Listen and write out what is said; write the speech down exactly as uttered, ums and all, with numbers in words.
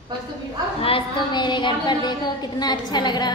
आज तो मेरे घर पर देखो कितना अच्छा लग रहा।